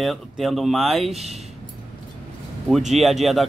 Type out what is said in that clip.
Tendo mais o dia a dia da